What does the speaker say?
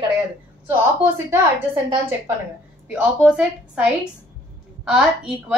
கிடையாது. ஸோ ஆப்போசிட்டா அட்ஜசன்ட்டான்னு செக் பண்ணுங்க. The opposite sides are equal.